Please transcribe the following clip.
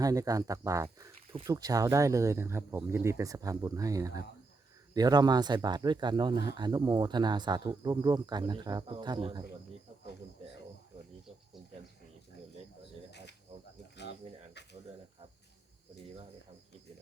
ให้ในการตักบาตรทุกๆเช้าได้เลยนะครับ ผมยินดีเป็นสะพานบุญให้นะครับ เดี๋ยวเรามาใส่บาตรด้วยกันเนาะนะฮะอนุโมทนาสาธุร่วมๆกันนะครับ ทุกท่านนะครับ สวัสดีครับคุณแต๋วสวัสดีครับคุณจันทร์ศรีคุณหนูเล็กสวัสดีนะครับเมื่อกี้ไม่ได้อ่านขอโทษด้วยนะครับ พอดีว่าไปทำคลิปอยู่นะ